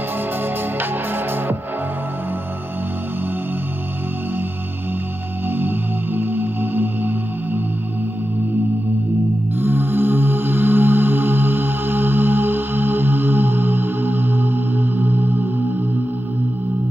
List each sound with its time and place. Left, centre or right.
0.7 s music: right
5.5 s music: right
9.6 s music: right